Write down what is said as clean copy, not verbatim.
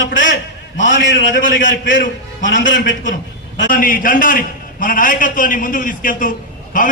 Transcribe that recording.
అప్పుడే మహనీయుడు రజబ్ అలీ గారి పేరు మనందరం పెట్టుకున్నాం. ఈ జెండాని మన నాయకత్వాన్ని ముందుకు తీసుకెళ్తూ.